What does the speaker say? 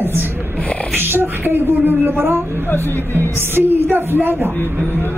في الشرق كيقولوا للمرأة السيدة فلانه.